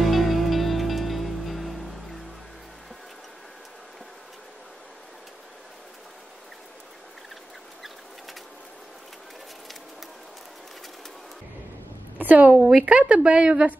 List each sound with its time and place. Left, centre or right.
0.0 s music: centre
12.2 s a woman's voice: right